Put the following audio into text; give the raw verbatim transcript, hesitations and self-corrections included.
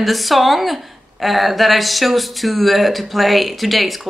The song uh, that I chose to uh, to play today is called.